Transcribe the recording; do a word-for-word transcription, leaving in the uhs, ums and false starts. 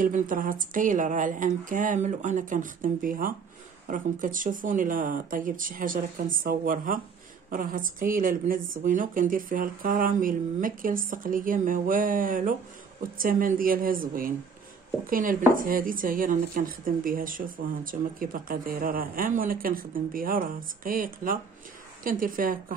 البنات راها ثقيلة، راه العام كامل وأنا كنخدم بها، راكم كتشوفوني لا طيبت شي حاجة راه كنصورها، راها ثقيلة البنات زوينة، وكندير فيها الكراميل ما كيلصق ليا ما والو، والثمن ديالها زوين. وكاينه البنات هذه حتى هي رانا كنخدم بها، شوفوها نتوما كي باقا دايرة، راه عام وأنا كنخدم بها، راها ثقيلة، كندير فيها هكا.